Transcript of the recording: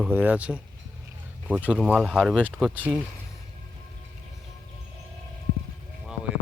হয়ে আছে, প্রচুর মাল হারভেস্ট করছি।